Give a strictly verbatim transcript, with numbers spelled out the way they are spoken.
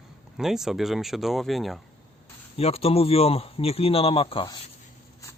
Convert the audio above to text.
No i co, bierzemy się do łowienia. Jak to mówią, niech lina namaka.